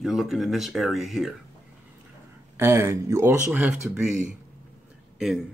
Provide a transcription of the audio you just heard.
You're looking in this area here. And you also have to be in